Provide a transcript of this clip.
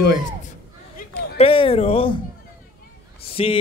Esto. Pero si.